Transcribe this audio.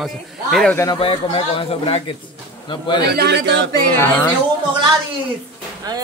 Mire, usted no puede comer con esos brackets. No puede. Ahí lo todo pegado. Ese humo, Gladys.